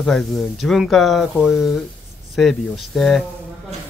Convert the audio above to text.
サイズ自分からこういう整備をして。